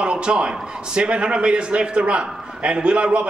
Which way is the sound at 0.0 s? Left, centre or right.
Right.